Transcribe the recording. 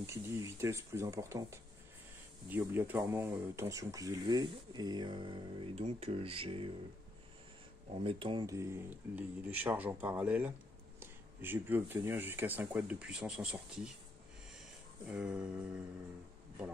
Qui dit vitesse plus importante dit obligatoirement tension plus élevée, et donc j'ai, en mettant les charges en parallèle, j'ai pu obtenir jusqu'à 5 watts de puissance en sortie. Voilà.